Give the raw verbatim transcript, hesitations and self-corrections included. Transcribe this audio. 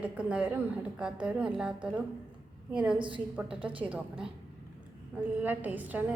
എടുക്കുന്നവരും എടുക്കാത്തവരും അല്ലാത്തവരും ഇങ്ങനെ ഒന്ന് sweet potato ചെയ്ത് നോക്കണേ, നല്ല ടേസ്റ്റാണ്.